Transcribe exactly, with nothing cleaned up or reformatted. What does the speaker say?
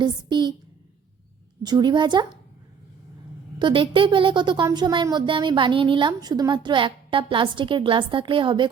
Crispy ঝুরি ভাজা। তো দেখতেই পেলে কত কম সময়ের মধ্যে আমি বানিয়ে নিলাম। শুধুমাত্র একটা প্লাস্টিকের গ্লাস থাকলেই হবে।